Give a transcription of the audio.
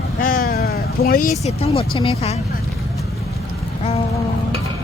ถุงละ20ทั้งหมดใช่ไหมคะ เอา